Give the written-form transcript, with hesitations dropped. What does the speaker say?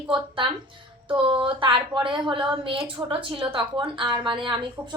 করতাম। তো তারপরে হলো মেয়ে ছোট ছিল তখন, আর মানে আমি খুব।